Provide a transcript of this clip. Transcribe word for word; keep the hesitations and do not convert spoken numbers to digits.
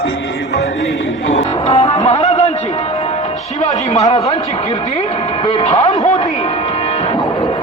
महाराजांची, शिवाजी महाराजांची कीर्ती बेफाम होती.